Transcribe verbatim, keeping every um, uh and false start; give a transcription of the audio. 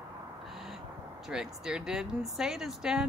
Trickster didn't say to stand.